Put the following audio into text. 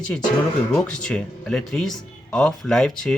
જે જીવનરૂપી વૃક્ષ છે, એટલે trees of life છે.